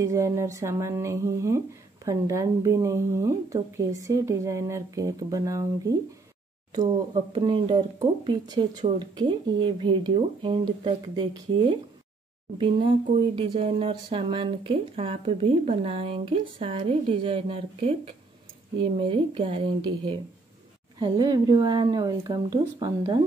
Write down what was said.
Designer सामान नहीं है, फंडांट भी नहीं है, तो कैसे डिजाइनर केक बनाऊंगी। तो अपने डर को पीछे छोड़ के ये वीडियो एंड तक देखिए। बिना कोई डिजाइनर सामान के आप भी बनाएंगे सारे डिजाइनर केक, ये मेरी गारंटी है। Hello everyone, welcome to Spandan।